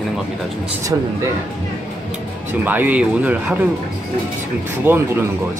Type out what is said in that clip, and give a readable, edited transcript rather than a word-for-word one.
되는 겁니다. 좀 지쳤는데 지금 My Way 오늘 하루 지금 두 번 부르는 거죠.